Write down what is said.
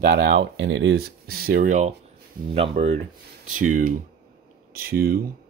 That out, and it is serial numbered to 2.